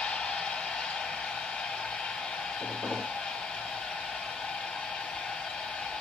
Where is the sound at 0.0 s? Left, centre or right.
Left.